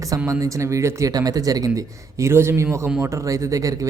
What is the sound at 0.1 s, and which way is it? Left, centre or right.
Speech, right.